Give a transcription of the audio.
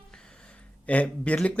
Birlikte.